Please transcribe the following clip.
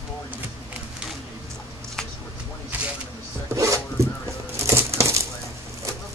Scoring distance and 48 points. They scored 27 in the second quarter. Mariota play.